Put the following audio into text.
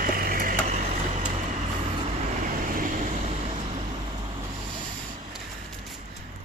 (no speech)